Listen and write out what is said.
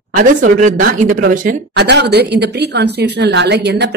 அதை சொல்றது தான் இந்த ப்ரொவிஷன். அதாவது இந்த ப்ரீ கான்ஸ்டிடியூஷனல் லால என்ன